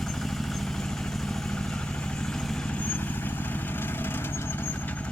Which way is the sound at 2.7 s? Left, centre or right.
Left.